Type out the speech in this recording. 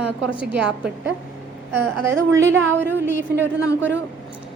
കുറച്ച് ഗ്യാപ്പ് ഇട്ട്, അതായത് ഉള്ളിൽ ആ ഒരു ലീഫിന്റെ ഒരു നമുക്കൊരു